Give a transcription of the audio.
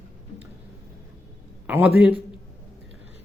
আমাদের।